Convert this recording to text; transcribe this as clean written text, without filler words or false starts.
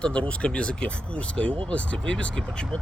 На русском языке в Курской области вывески почему-то.